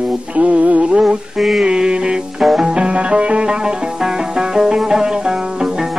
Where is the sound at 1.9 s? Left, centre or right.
Right.